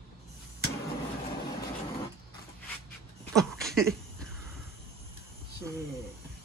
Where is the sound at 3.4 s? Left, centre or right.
Centre.